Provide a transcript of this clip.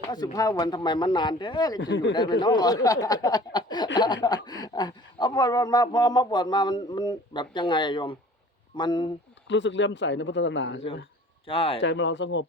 15 วันทำไมมันนานแท้จะอยู่ได้ไหมเนาะ เอาบวชมาพอมาบวชมามันแบบยังไงอะโยม มัน รู้สึกเลื่อมใสในพุทธศาสนาใช่ไหม ใช่ ใจมันเราสงบ